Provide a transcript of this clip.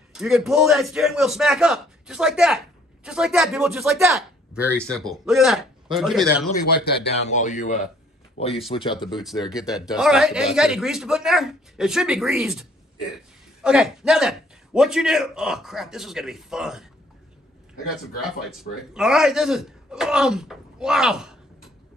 You can pull that steering wheel smack up, just like that. Just like that, people, just like that. Very simple. Look at that. Give me that. Let me wipe that down while you switch out the boots there. Get that dust. All right. Hey, you got any grease to put in there? It should be greased. Okay, now then, what you do? Oh, crap, this is going to be fun. I got some graphite spray. All right, this is, wow.